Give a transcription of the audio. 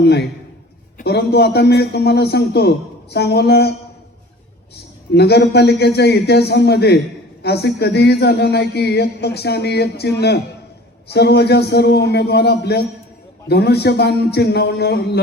नाही. परंतु आता मी तुम्हाला सांगतो, सांगोला नगरपालिकेच्या इतिहासामध्ये असे कधीही झालं नाही की एक पक्ष आणि एक चिन्ह, सर्वच्या सर्व उमेदवार आपल्या धनुष्यबाण चिन्हावर.